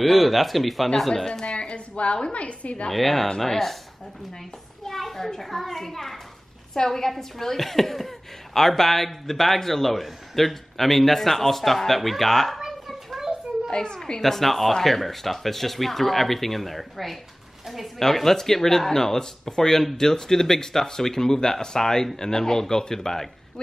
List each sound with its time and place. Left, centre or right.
0.0 s a man's voice: centre
0.8 s speech: centre
1.4 s a woman's voice: left
2.9 s a man's voice: centre
4.8 s a child's voice: centre
13.7 s a woman's voice: left
14.2 s a man's voice: centre
17.9 s speech: centre
19.8 s a man's voice: centre
20.1 s speech: centre